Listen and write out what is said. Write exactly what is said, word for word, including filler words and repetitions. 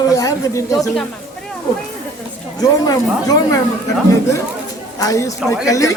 யார் கட்டியிருக்கா சொல்லுங்க? Joe ma'am, Joe ma'am கட்டினது. I is my colleague.